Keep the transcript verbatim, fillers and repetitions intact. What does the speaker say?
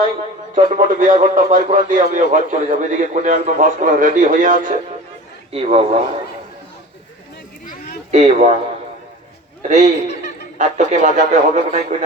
চটমট বিয়া ঘরটা পার করে দিয়ে আমিও ঘর চলে যাবো। এদিকে কোনে একদম ভাস্কর রেডি হয়ে আছে। ই বাবা, এ বা রে, আর তোকে লাজাতে হবে না।